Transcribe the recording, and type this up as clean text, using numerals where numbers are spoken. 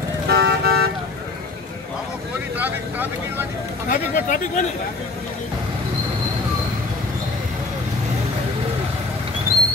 Traffic.